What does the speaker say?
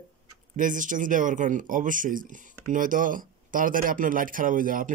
Resistance ব্যবহার করেন অবশ্যই, নয়তো তাড়াতাড়ি আপনার লাইট খারাপ হয়ে যায়। আপনি।